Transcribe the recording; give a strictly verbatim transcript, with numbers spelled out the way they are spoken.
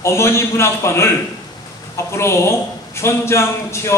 어머니 문학관을 앞으로 현장 체험.